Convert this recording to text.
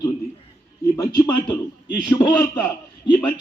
ఈ మంచి మాటలు, ఈ శుభవార్త, ఈ మంచి.